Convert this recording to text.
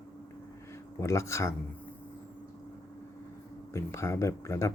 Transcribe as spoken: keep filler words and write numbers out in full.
วัดระฆัง เป็นพระแบบระดับ